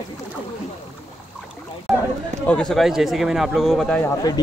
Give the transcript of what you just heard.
Okay so guys, जैसे कि मैंने आप लोगों को बताया यहाँ पे।